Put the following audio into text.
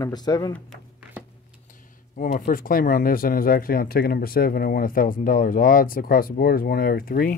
Number 7. I won my first claimer on this, and it's actually on ticket number 7. I won $1,000. Odds across the board is 1 out of 3.